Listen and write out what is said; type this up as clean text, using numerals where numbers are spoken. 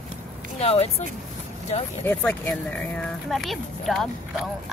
No, it's like dug in. It's like in there, yeah. It might be a dog bone.